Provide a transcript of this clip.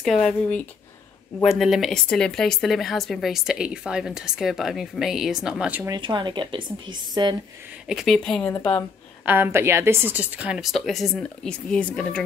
Every week when the limit is still in place. The limit has been raised to 85 in Tesco, but I mean from 80 is not much, and when you're trying to get bits and pieces in, it could be a pain in the bum. But yeah, this is just kind of stock. This isn't, he isn't going to drink.